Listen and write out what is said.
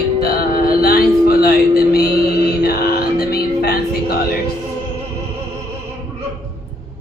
The lines for like the main fancy colors.